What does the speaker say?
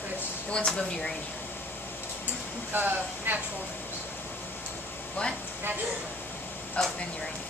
The ones above Urania. Natural metals. What? Natural metals. Oh, then uranium.